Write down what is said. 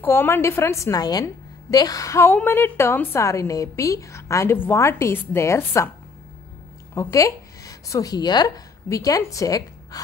Common difference 9, then how many terms are in AP and what is their sum? Okay, so here we can check.